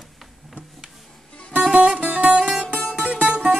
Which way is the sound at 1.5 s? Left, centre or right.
Right.